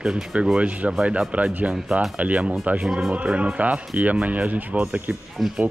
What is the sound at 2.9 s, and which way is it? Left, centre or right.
Speech, centre.